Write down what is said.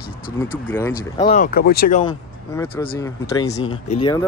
Tudo muito grande, velho. Olha lá, ó, acabou de chegar um metrozinho, um trenzinho. Ele anda